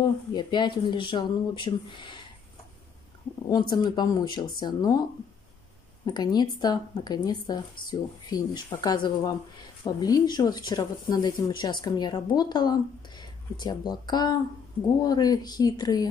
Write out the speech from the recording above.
И опять он лежал. Ну, в общем, он со мной помучился. Но наконец-то, наконец-то все, финиш. Показываю вам поближе. Вот вчера вот над этим участком я работала. Эти облака, горы хитрые.